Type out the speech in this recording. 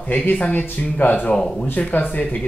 대기상의 증가죠. 온실가스의 대기.